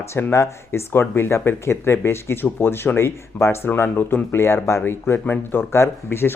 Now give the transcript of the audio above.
পারছেন না। Squad build আপের ক্ষেত্রে বেশ কিছু পজিশনেই বার্সেলোনার নতুন প্লেয়ার বা রিক্রুটমেন্ট দরকার। বিশেষ